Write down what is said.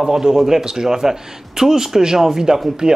Avoir de regrets parce que j'aurais fait tout ce que j'ai envie d'accomplir.